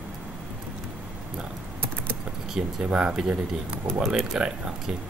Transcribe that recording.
ເນາະ ກໍຈະຂຽນໃສ່ວ່າເປັນຈັ່ງໃດດີ ກໍ wallet ກໍໄດ້. ໂອເຄ.